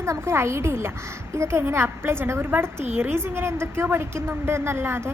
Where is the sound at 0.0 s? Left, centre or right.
Right.